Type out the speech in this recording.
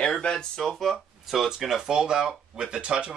Airbed sofa, so it's going to fold out with the touch of